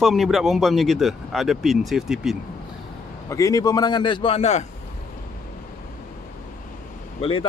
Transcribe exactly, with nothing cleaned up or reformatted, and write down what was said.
Confirm ni budak perempuan punya kereta. Ada pin, safety pin. Okey, ini pemandangan dashboard anda. Boleh tak?